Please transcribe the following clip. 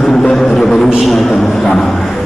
ഒരു റെവല്യൂഷനായിട്ട് നമുക്ക് കാണാം.